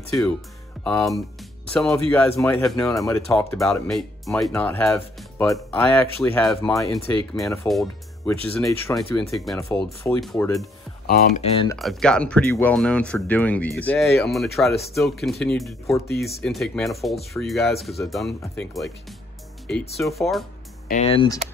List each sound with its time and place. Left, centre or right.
0.1 s speech: centre
11.1 s speech: left
11.8 s speech: centre
20.9 s speech: centre